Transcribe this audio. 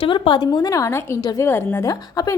September 13-നാണ് interview വരുന്നത്. അപ്പോൾ